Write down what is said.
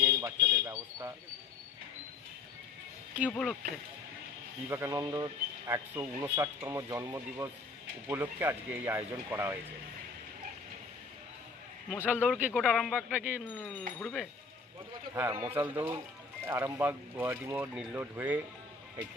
বাচ্চাদের ব্যবস্থা। কি উপলক্ষে? বিবেকানন্দর 159তম জন্মদিবস উপলক্ষে আজকে এই আয়োজন করা হয়েছে। মশাল দৌড় কি গোটা আরামবাগটা কি ঘুরবে? হ্যাঁ, মশাল দৌড় আরামবাগ গুয়াহাটি মোড় নীলরোড হয়ে।